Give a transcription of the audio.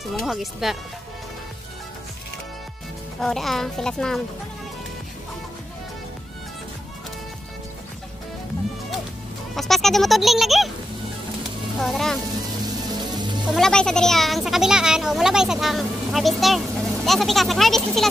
Manguhag isda. Oh, daa sila ma'am. Paspas ka dumutudling lagi. Oh, tara. So mulabay sa diri ang sa kabilaan o mulabay sa ang harvester. Diya sa pikas nag-harvest sila.